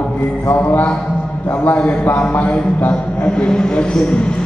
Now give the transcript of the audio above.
กีเขาละจะไล่ไปตามไหมจากแอดวิดเรซซิ่ง